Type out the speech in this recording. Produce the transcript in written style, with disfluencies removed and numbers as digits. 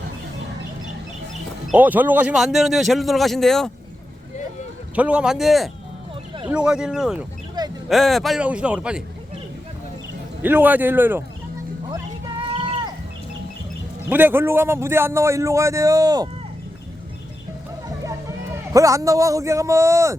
절로 가시면 안 되는데요. 절로 들어가신대요. 절로 가면 안 돼. 일로 가야 돼, 일로, 일로. 예, 빨리 오시라고 그래, 빨리. 일로 가야 돼, 일로, 일로. 무대 걸로 가면 무대 안 나와. 일로 가야 돼요. 거기 안 나와, 거기 가면.